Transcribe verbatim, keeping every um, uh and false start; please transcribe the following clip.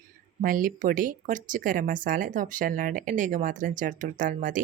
മല്ലിപ്പൊടി, കുറച്ച് ഗരം മസാല, ഇത് ഓപ്ഷനിലാണ്, ഉണ്ടെങ്കിൽ മാത്രം ചേർത്ത് കൊടുത്താൽ മതി.